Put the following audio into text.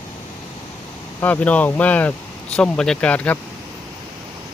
พาพี่น้องมาชมบรรยากาศครับ